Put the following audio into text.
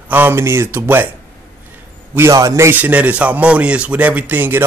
Harmony is the way. We are a nation that is harmonious with everything it